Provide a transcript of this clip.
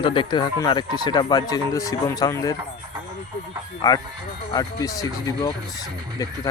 তো দেখতে থাকুন, আরেকটি সেট আপ বাজছে কিন্তু শিবম সাউন্ডের 8 piece 6D box দেখতে থাকুন।